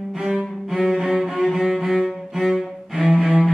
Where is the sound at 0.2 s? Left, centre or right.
Centre.